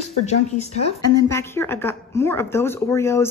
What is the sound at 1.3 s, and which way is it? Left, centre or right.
Speech, centre.